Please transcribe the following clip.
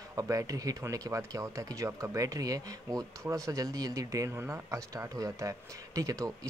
और battery heat होने के बाद क्या होता है कि जो आपका बैटरी है वो थोड़ा सा जल्दी जल्दी ड्रेन होना स्टार्ट हो जाता है, ठीक है। तो।